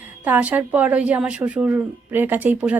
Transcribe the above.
তা আসার পর ওই যে আমার শ্বশুরের কাছে এই প্রসাদ।